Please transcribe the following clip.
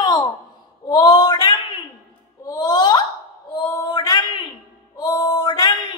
ஓடம். ஓ ஓடம், ஓடம்.